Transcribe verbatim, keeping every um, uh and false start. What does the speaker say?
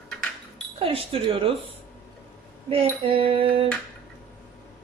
Karıştırıyoruz. Ve e,